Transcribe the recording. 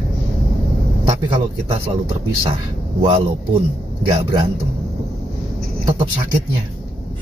Tapi kalau kita selalu terpisah, walaupun nggak berantem, tetap sakitnya.